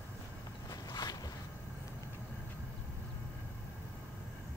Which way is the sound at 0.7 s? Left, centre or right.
Left.